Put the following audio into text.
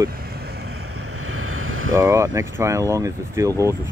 Alright, next train along is the Steel Horses.